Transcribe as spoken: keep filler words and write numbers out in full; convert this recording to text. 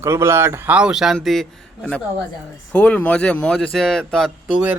કલબલાટ, હાવ શાંતિ અને અવાજ આવે. ફૂલ મોજે મોજ છે. તો આ તુવેર.